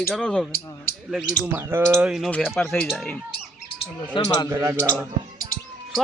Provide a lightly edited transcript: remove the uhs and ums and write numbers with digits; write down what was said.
કરો છો કે? એટલે કીધું મારે એનો વેપાર થઈ જાય એમ. એટલે શેમ ગ્રાહક લાવો તો.